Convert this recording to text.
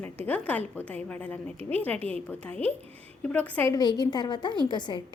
అన్నట్టుగా కాలిపోతాయి, వడలు అనేటివి రెడీ అయిపోతాయి. ఇప్పుడు ఒక సైడ్ వేగిన తర్వాత ఇంకో సైడ్.